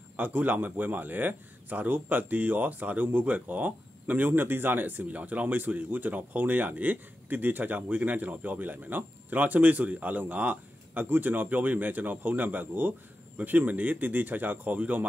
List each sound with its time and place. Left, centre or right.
0.2 s speech: right